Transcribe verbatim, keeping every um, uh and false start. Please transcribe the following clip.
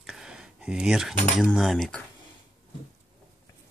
Верхний динамик.